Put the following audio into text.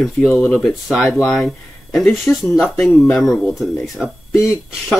Can feel a little bit sidelined, and there's just nothing memorable to the mix. A big chunk.